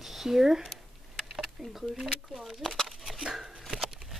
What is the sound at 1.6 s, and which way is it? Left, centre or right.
Speech, centre.